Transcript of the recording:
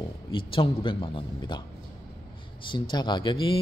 2,900만원입니다. 신차 가격이